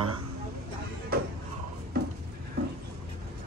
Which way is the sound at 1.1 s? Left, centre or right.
Right.